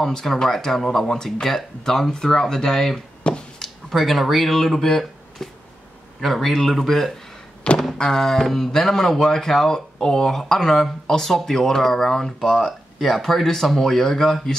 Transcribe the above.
I'm just gonna write down what I want to get done throughout the day. I'm probably gonna read a little bit. And then I'm gonna work out, or I don't know, I'll swap the order around, but yeah, probably do some more yoga. You